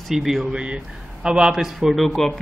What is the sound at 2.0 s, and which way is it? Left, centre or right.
Speech, centre.